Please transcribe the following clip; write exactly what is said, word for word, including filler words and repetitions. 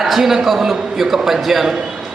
ప్రాచీన కవులు యొక్క పద్యాలు.